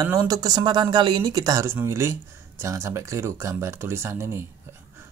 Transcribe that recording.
Dan untuk kesempatan kali ini kita harus memilih, jangan sampai keliru gambar tulisan ini.